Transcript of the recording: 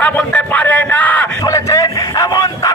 বলতে পারে না। চলেছেন এমন।